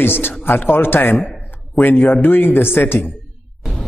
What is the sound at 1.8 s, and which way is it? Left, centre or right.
Speech, left.